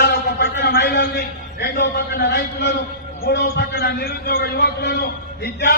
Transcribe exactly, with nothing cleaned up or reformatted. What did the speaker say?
ఒక పక్కన మహిళల్ని, రెండో పక్కన రైతులను, మూడో పక్కన నిరుద్యోగ యువకులను, విద్యా.